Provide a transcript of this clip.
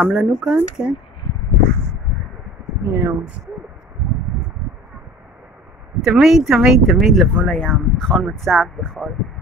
לנו כאן, כן. זהו. תמיד, תמיד, תמיד לבוא לים, בכל מצב, בכל.